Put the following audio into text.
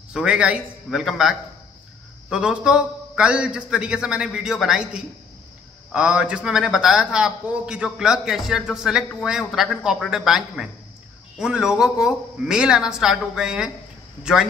So hey guys, welcome back. तो दोस्तों, कल जिस तरीके से मैंने वीडियो बनाई थी जिसमें मैंने बताया था आपको कि जो क्लर्क कैशियर जो सेलेक्ट हुए हैं उत्तराखंड कोऑपरेटिव बैंक में, उन लोगों को मेल आना स्टार्ट हो गए हैं। ज्वाइनिंग।